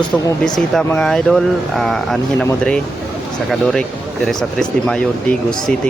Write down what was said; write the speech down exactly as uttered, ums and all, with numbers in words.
Gusto mo bisita mga idol, uh, anhin na mo dire sa Kadurik, dire sa tres de Mayo, Digos City.